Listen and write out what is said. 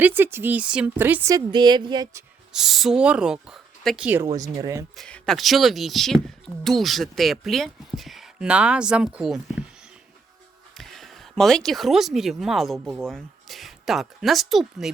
38, 39, 40. Такі розміри. Так, чоловічі, дуже теплі, на замку. Маленьких розмірів мало було. Так, наступний.